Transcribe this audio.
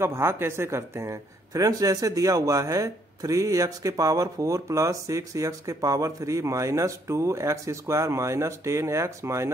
का भाग कैसे करते हैं। फ्रेंड्स, जैसे दिया हुआ है 3x के power 4 plus 6x के power 3 minus 2x square minus 10x minus।